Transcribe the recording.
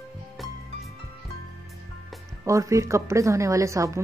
और फिर कपड़े धोने वाले साबुन।